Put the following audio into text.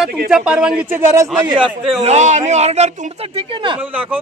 तुमच्या परवानगीची गरज नाही. लॉ आणि ऑर्डर तुमचं ठीक आहे ना. तुम्हाला दाखव.